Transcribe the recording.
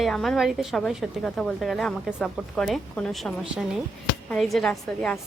আমার বাড়িতে সবাই সত্যি কথা বলতে গেলে আমাকে সাপোর্ট করে, কোনো সমস্যা নেই। আর এই যে রাস্তা দিয়ে।